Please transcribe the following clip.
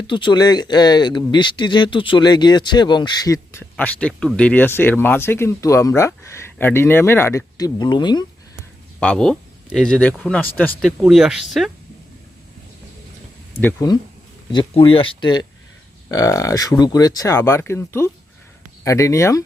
বৃষ্টি যেহেতু চলে গিয়েছে এবং শীত আসতে একটু দেরি আছে, এর মাঝে কিন্তু আমরা অ্যাডিনিয়ামের আরেকটি ব্লুমিং পাবো। এই যে দেখুন আস্তে আস্তে কুড়ি আসছে, দেখুন যে কুড়ি আসতে শুরু করেছে আবার কিন্তু অ্যাডেনিয়াম।